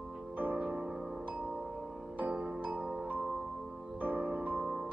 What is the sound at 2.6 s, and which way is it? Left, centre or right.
Music, right.